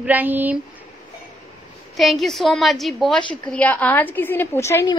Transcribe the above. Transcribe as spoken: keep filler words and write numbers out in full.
Ibrahim, thank you so much जी, बहुत शुक्रिया। आज किसी ने पूछा ही नहीं।